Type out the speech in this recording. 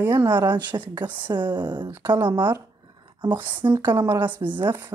Nhar-a necc ad t-ggeɣ s lkalamar. Amux tessnem lkalamar ɣas bezzaf.